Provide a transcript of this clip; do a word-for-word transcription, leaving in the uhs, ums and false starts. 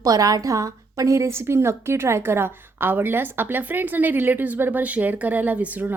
पराठा. पण ही रेसिपी नक्की ट्राय करा. आवडल्यास आपल्या फ्रेंड्स आणि रिलेटिव्सबरोबर शेअर करायला विसरू नका.